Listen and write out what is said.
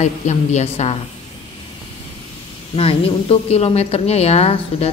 yang biasa. Nah, ini untuk kilometernya ya, sudah.